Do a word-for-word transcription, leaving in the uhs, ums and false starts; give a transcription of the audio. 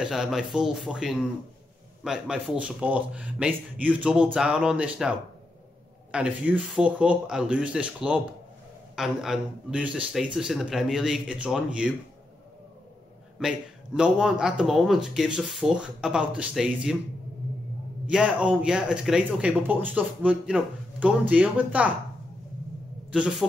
I had my full fucking, my, my full support. Mate, you've doubled down on this now. And if you fuck up and lose this club and, and lose the status in the Premier League, it's on you. Mate, no one at the moment gives a fuck about the stadium. Yeah, oh yeah, it's great. Okay, we're putting stuff, we're, you know, go and deal with that. There's a fucking